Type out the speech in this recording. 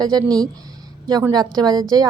টাজার নেই যখন রাত্রে বাজার যাই।